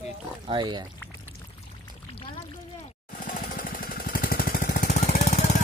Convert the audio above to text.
Ai, ai.